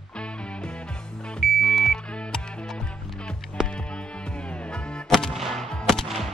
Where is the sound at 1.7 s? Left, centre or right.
Centre.